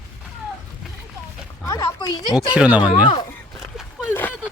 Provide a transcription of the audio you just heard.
아니 아빠 이제 5km 남았네요.